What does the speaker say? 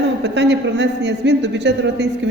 Питання про внесення змін до бюджету Рогатинської.